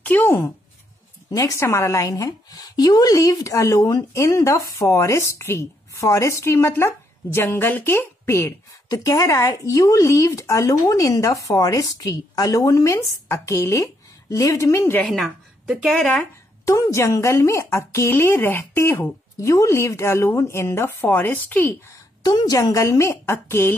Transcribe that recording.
क्यों? नेक्स्ट हमारा लाइन है you lived alone in the forest tree. Forest tree मतलब जंगल के पेड़। तो कह रहा है you lived alone in the forest tree. Alone means अकेले, लिव्ड मीन रहना। तो कह रहा है तुम जंगल में अकेले रहते हो। You lived alone in the forest tree, तुम जंगल में अकेले।